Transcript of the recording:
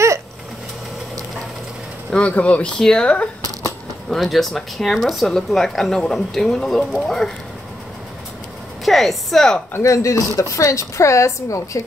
I'm gonna come over here. I'm gonna adjust my camera so it looks like I know what I'm doing a little more. Okay, so I'm gonna do this with a French press. I'm gonna kick